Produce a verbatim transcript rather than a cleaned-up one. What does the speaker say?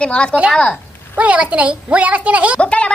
માણસ કોક આવે. કોણ વ્યવસ્થિત નહીં? હું વ્યવસ્થિત નહીં. ભૂપતા.